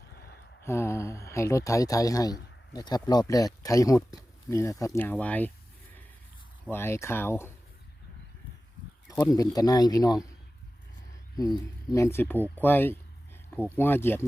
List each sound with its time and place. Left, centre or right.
0.6 s speech: centre
6.7 s speech: centre
9.0 s speech: centre
11.3 s speech: centre